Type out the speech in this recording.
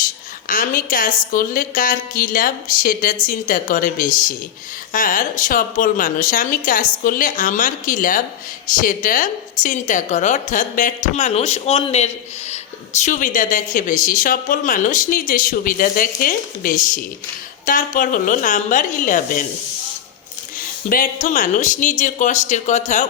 আমি কাজ করলে কার কী লাভ সেটা চিন্তা করে বেশি, আর সফল মানুষ আমি কাজ করলে আমার কী লাভ সেটা চিন্তা করে। অর্থাৎ ব্যর্থ মানুষ অন্যের সুবিধা দেখে বেশি, সফল মানুষ নিজের সুবিধা দেখে বেশি। তারপর হলো নাম্বার 11, ব্যর্থ মানুষ নিজের কষ্টের কথা।